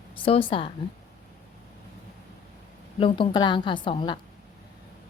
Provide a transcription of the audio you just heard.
โซ่3ลงตรงกลางค่ะ2หลัก